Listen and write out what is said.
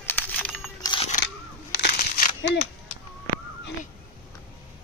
ହେଲେ।